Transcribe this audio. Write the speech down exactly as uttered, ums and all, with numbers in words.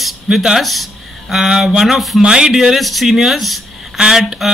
With us, uh, one of my dearest seniors at uh,